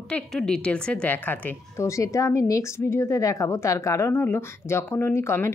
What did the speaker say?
একটু ডিটেলসে দেখাতে। তো সেটা আমি নেক্সট ভিডিওতে দেখাবো। তার কারণ হলো যখন উনি কমেন্ট